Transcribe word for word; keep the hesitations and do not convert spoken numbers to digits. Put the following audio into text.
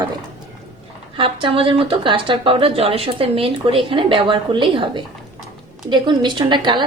হবে। হাফ চামচের মতো কাস্টার্ড পাউডার জলের সাথে মেল্ট করে এখানে ব্যবহার করলেই হবে। দেখুন, মিশ্রণটা কালার।